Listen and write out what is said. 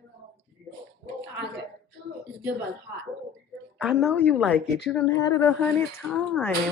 I like it. It's good, but it's hot. I know you like it. You done had it 100 times.